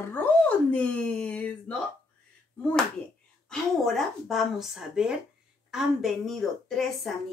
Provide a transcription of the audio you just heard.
Marrones, ¿no? Muy bien. Ahora vamos a ver, han venido tres amigos.